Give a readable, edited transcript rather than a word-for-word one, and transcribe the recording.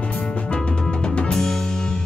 (no speech)